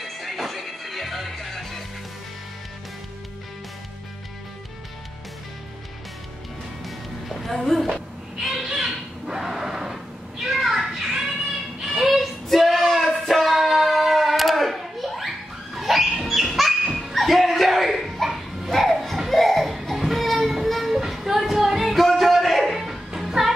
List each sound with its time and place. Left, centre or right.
0.0 s music: centre
7.2 s music: centre
8.5 s a sound: centre
10.4 s children playing: centre
11.8 s female singing: centre
16.3 s dog: centre
17.1 s a sound: centre